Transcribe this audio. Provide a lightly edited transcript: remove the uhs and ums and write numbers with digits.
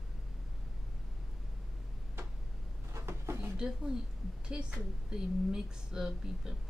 You definitely taste like they mix the beef and